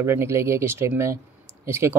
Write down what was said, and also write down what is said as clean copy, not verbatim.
Tablet निकलेगी एक strip में। इसके।